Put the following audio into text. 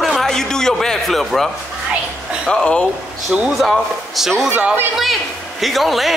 Them how you do your backflip, bro. Uh-oh. Shoes off. Shoes off. He gonna land.